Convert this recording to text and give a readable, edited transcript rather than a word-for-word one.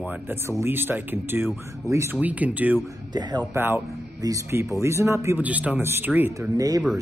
Want. That's the least I can do, the least we can do to help out these people. These are not people just on the street. They're neighbors.